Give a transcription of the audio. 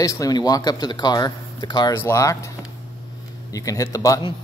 Basically, when you walk up to the car, the car is locked. You can hit the button.